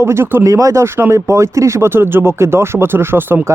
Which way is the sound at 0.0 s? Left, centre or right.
Right.